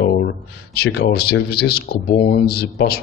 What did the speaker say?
Check our services, coupons, password.